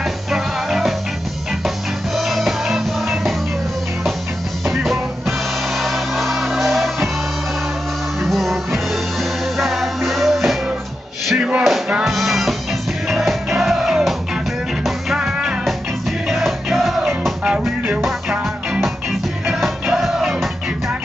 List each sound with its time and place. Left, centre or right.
0.3 s music: centre
2.1 s music: centre
4.6 s music: centre
8.2 s music: centre
9.6 s music: centre
11.3 s a sound: centre
12.0 s music: centre
15.1 s music: centre
16.3 s music: centre
17.5 s music: centre
19.4 s music: centre